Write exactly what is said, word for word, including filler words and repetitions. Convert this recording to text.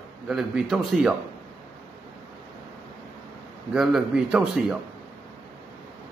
قال لك بتوصية، قال لك بتوصية.